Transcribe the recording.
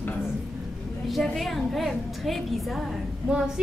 J'avais un rêve très bizarre. Moi aussi.